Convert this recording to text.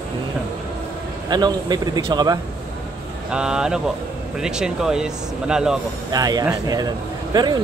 Anong, may prediction ka ba? Ano po, prediction ko is manalo ako. Ah, yan. Pero yung